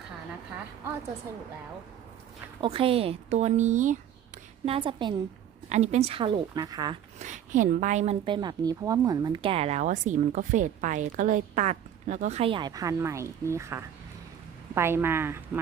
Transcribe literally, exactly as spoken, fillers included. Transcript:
คานะคะอ้อเจอฉลุแล้ว โอเค ตัวนี้ น่าจะเป็น อันนี้เป็นฉลุนะคะ เห็นใบมันเป็นแบบนี้เพราะว่าเหมือนมันแก่แล้วอะสีมันก็เฟดไป ก็เลยตัดแล้วก็ขยายพันธุ์ใหม่นี่ค่ะ ใบมา